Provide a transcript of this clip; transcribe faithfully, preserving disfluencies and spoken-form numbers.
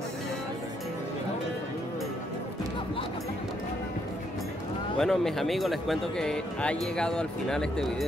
Bueno, mis amigos, les cuento que ha llegado al final este video.